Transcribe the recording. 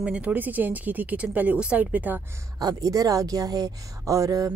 मैंने थोड़ी सी चेंज की थी, किचन पहले उस साइड पे था, अब इधर आ गया है। और।